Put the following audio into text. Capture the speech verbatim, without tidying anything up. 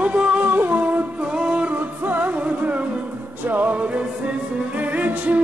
Budur Tanrım, çaresizlik.